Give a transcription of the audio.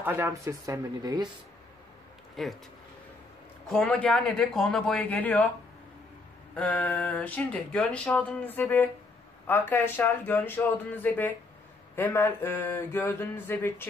Alarm sistemindeyiz. Evet. Konu gelmedi. Konu boya geliyor. Şimdi görmüş olduğunuz gibi arkadaşlar, görmüş olduğunuz gibi hemen gördüğünüz gibi.